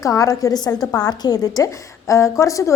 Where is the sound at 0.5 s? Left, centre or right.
Left.